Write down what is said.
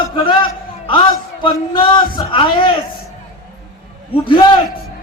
कडे आज 50 IAS उभे आहेत.